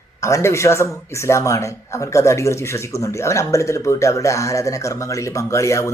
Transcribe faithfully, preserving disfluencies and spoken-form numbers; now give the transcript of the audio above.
അവന്റെ വിശ്വാസം ഇസ്ലാമാണ്, അവൻക്കത് അടിയുറച്ച് വിശ്വസിക്കുന്നുണ്ട്. അവൻ അമ്പലത്തിൽ പോയിട്ട് അവരുടെ ആരാധന കർമ്മങ്ങളിൽ പങ്കാളിയാകുന്നു.